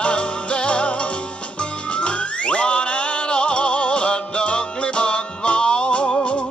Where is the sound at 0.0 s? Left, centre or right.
Left.